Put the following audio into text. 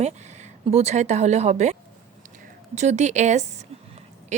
বুঝাই তাহলে হবে, যদি এস।